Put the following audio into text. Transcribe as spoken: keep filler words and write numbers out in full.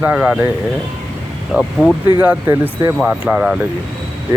కానీ పూర్తిగా తెలిస్తే మాట్లాడాలి.